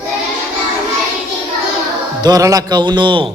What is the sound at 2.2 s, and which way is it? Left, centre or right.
A man's voice, right.